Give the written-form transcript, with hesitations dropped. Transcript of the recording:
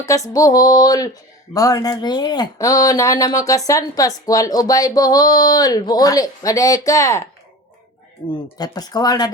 Kas Bohol. Bohol na rin. Oh, naa naman ka San Pascual, Ubay Bohol. Buuli, paday ka. Sa Pascual na.